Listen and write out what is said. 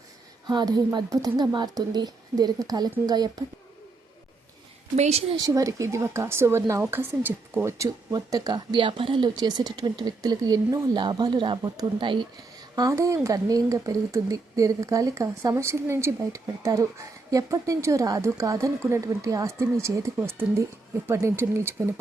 ఆదాయం అద్భుతంగా మారుతుంది. దీర్ఘకాలికంగా ఎప్పటి మేషరాశి వారికి ఇది ఒక సువర్ణ అవకాశం చెప్పుకోవచ్చు. వర్తక వ్యాపారాలు చేసేటటువంటి వ్యక్తులకు ఎన్నో లాభాలు రాబోతుంటాయి. ఆదాయం గణనీయంగా పెరుగుతుంది. దీర్ఘకాలిక సమస్యల నుంచి బయటపడతారు. ఎప్పటి నుంచో రాదు కాదనుకున్నటువంటి ఆస్తి మీ చేతికి వస్తుంది. ఎప్పటి నుంచో నిలిచిపోయిన.